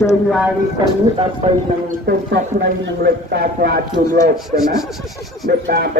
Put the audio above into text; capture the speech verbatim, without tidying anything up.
ជើញឡើងទៅនេះដើម្បីនឹងទៅប្រុសស្រីនឹងលើកតាស្លាជូនលោកទៅណាមេត្តា។